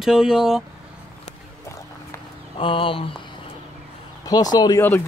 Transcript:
Tell y'all. Plus all the other